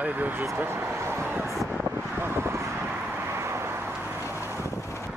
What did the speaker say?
Hayırlı yolculuklar.